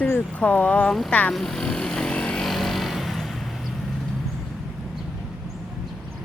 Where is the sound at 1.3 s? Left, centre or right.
Centre.